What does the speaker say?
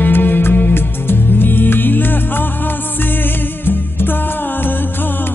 නීල අහසේ තාරකා.